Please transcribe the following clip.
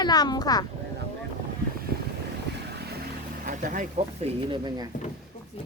ลำค่ะ อาจจะให้ครบสีเลยเป็นไง